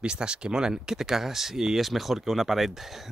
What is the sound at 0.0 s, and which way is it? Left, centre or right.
Speech, right.